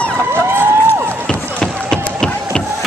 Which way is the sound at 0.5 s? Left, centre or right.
Right.